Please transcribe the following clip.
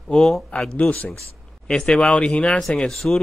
O abducens. Este va a originarse en el sur.